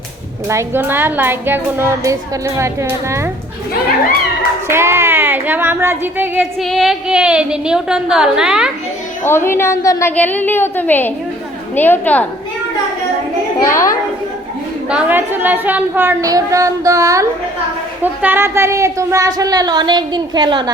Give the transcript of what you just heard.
লাগবো না, লাগা কোনো ডিসকোয়ালিফাইড হবে না। শেষ। আমরা জিতে গেছি। কে? নিউটন দল না? অভিনন্দন। না গ্যালিলিও তুমি? নিউটন। হ্যাঁ, কংগ্রাচুলেশন ফর নিউটন দল। খুব তাড়াতাড়ি তোমরা আসলে অনেক দিন খেলো না।